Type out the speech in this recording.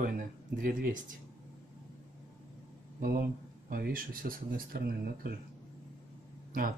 2200. Баллон. А видишь, все с одной стороны, да, тоже? А,